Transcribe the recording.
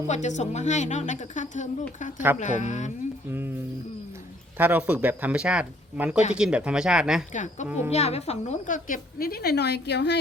กว่าจะส่งมาให้เนาะนั่นก็ค่าเทอมลูกค่าเทอม ครับผม หลาน อืม อืม ถ้าเราฝึกแบบธรรมชาติ มันก็จะกินแบบธรรมชาตินะ ค่ะก็ปลูกหญ้าไว้ฝั่งนู้นก็เก็บนิดๆหน่อยๆเกี่ยวให้